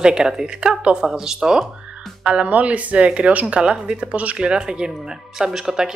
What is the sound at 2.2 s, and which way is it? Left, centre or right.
Speech, right.